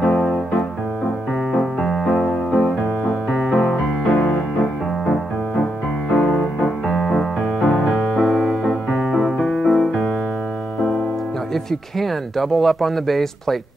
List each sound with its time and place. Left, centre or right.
0.0 s music: centre
1.5 s music: centre
5.0 s music: centre
11.5 s speech: centre